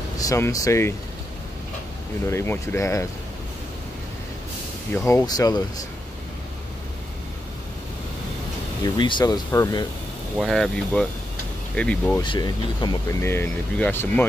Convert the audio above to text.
Some say, you know, they want you to have your wholesalers, your resellers permit, what have you, but they be bullshitting. You can come up in there, and if you got some money,